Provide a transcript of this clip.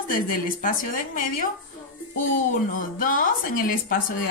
Desde el espacio de en medio, 1, 2, en el espacio de